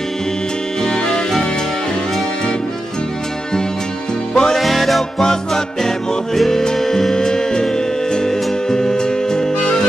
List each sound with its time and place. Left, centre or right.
0.8 s music: centre
4.3 s music: centre
4.6 s music: centre